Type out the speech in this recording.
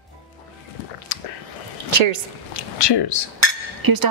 Cheers. Cheers. Here's to